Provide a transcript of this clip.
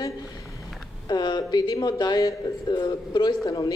Vidimo da je broj stanovnika